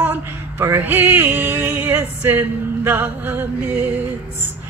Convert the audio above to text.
For he is in the midst.